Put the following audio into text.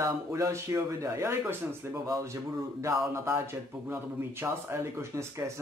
U dalšího videa, jelikož jsem sliboval, že budu dál natáčet, pokud na to budu mít čas, a jelikož dneska je